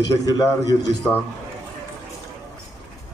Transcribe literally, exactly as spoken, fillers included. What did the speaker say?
Teşekkürler Gürcistan.